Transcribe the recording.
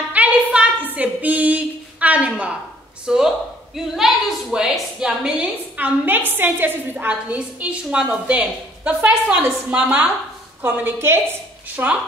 An elephant is a big animal. So you learn these words, their meanings, and make sentences with at least each one of them. The first one is mammal, communicate, trunk.